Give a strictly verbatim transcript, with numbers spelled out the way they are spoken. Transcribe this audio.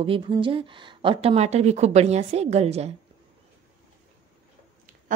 भी भुन जाए और टमाटर भी खूब बढ़िया से गल जाए।